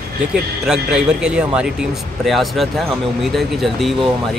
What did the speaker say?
देखिए, truck driver के लिए हमारी टीम प्रयासरत है। हमें उम्मीद है कि जल्दी ही वो हमारी।